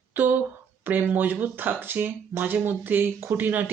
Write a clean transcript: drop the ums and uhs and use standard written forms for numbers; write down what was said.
তো প্রেম মজবুত থাকছে, মাঝে মধ্যেই খুঁটিনাটি।